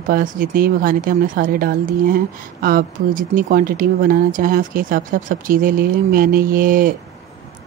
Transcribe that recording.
पास जितने भी मखाने थे हमने सारे डाल दिए हैं। आप जितनी क्वांटिटी में बनाना चाहें उसके हिसाब से आप सब चीज़ें ले लें। मैंने ये।